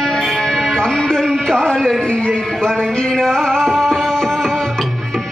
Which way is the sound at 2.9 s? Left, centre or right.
Centre.